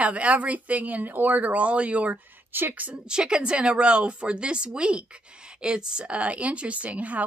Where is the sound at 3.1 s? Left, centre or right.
Centre.